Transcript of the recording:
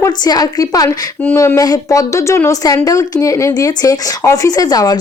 করছে। আর কৃপান পদ্মর জন্য স্যান্ডেল কিনে এনে দিয়েছে অফিসে যাওয়ার।